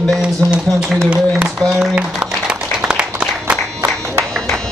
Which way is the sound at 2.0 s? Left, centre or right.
Centre.